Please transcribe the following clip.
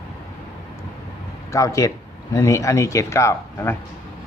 97นี่อันนี้79เห็นไหม